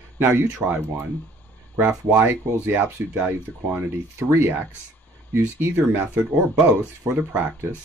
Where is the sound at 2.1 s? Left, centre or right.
Right.